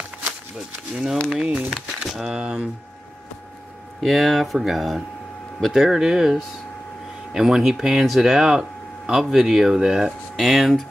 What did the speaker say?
But you know me. Yeah, I forgot. But there it is. And when he pans it out, I'll video that. And